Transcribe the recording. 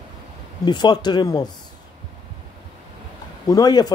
Before 3 months. We no hear for.